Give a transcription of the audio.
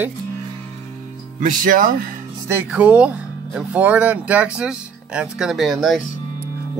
Michelle, stay cool in Florida and Texas. That's going to be a nice